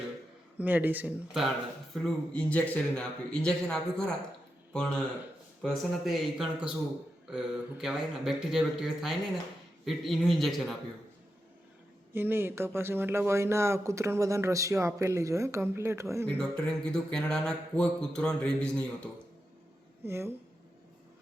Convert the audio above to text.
Medicine. તાણ પેલું injection આપ્યું, ઇન્જેક્શન આપ્યું ખરા, પણ પર્સન તે એ કણ કશું શું કહેવાય ને, બેક્ટેરિયા બેક્ટેરિયા થાય નહીં ને, એનું ઇન્જેક્શન આપ્યું. એ નહીં તો પછી મતલબ અહીંના કૂતરાને બધાને રસીઓ આપેલી જ હોય, કમ્પ્લીટ હોય. મેં ડૉક્ટરે એમ કીધું, કેનેડાના કોઈ કૂતરોને રેબીઝ નહીં હોતો. એવું.